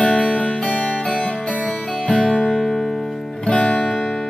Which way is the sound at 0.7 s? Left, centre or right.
Left.